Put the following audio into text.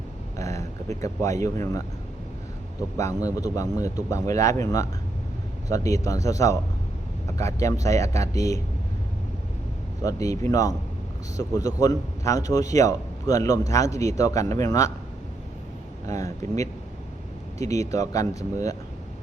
กะปริดกะปรอยอยู่พี่น้องเนาะ ตกบางมื้อ บ่ตกบางมื้อ ตกบางเวลาพี่น้องเนาะ สวัสดีตอนเช้าๆ อากาศแจ่มใส อากาศดี สวัสดีพี่น้องสุผู้สุคนทางโซเชียล เพื่อนร่วมทางที่ดีต่อกันนะพี่น้องเนาะ เป็นมิตรที่ดีต่อกันเสมอ